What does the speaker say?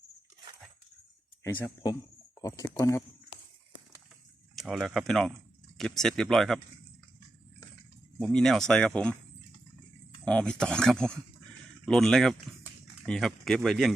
เห็นครับผมขอเก็บก่อนครับ เอาแล้วครับพี่น้องเก็บเสร็จเรียบร้อยครับ บ่มีแนวใส่ครับผม ห่อใบตองครับผม หล่นเลยครับ นี่ครับเก็บไว้เลี้ยง